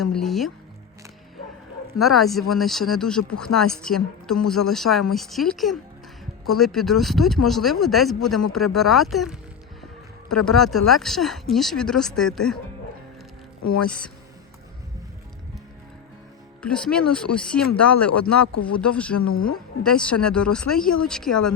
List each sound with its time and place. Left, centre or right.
0.0 s speech: centre
2.0 s speech: centre
13.6 s speech: left
16.6 s speech: centre
18.3 s speech: left
18.8 s speech: centre
19.3 s speech: left
19.8 s speech: centre